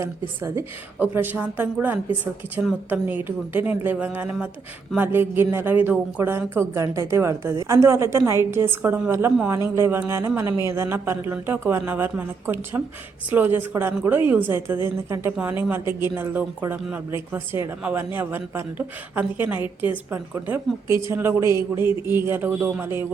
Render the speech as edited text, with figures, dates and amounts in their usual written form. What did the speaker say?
అనిపిస్తుంది, ఓ ప్రశాంతంగా కూడా అనిపిస్తుంది కిచెన్ మొత్తం నీట్గా ఉంటే. నేను లేవగానే మాత్రం మళ్ళీ గిన్నెలు అవి తోముకోవడానికి ఒక గంట అయితే పడుతుంది. అందువల్ల అయితే నైట్ చేసుకోవడం వల్ల మార్నింగ్ లేవగానే మనం ఏదైనా పనులు ఉంటే ఒక 1 అవర్ మనకు కొంచెం స్లో చేసుకోవడానికి కూడా యూజ్ అవుతుంది. ఎందుకంటే మార్నింగ్ మళ్ళీ గిన్నెలు తోముకోవడం, బ్రేక్ఫాస్ట్ చేయడం అవన్నీ అవ్వని పనులు. అందుకే నైట్ చేసి పండుకుంటే కిచెన్లో కూడా ఏ కూడా ఈగలు దోమలు ఏవి.